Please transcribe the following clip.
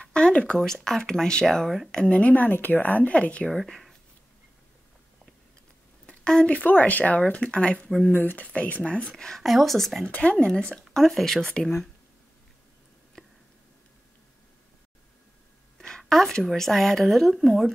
And of course, after my shower, a mini manicure and pedicure. And before I shower and I've removed the face mask, I also spend 10 minutes on a facial steamer. Afterwards, I add a little more.